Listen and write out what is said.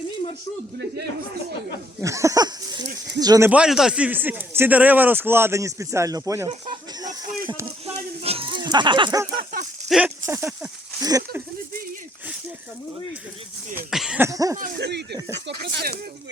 Мій маршрут, блядь, я його строю. Що, не бачиш, там всі дерева розкладені спеціально, поняв? Следы есть, четко, мы выйдем. Мы выйдем, 100%.